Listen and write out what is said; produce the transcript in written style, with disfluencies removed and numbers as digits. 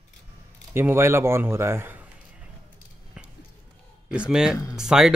ये मोबाइल अब ऑन हो रहा है। इसमें साइड।